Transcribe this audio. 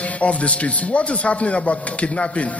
off the streets. What is happening about kidnapping?